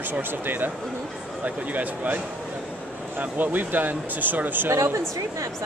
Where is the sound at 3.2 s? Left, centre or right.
Right.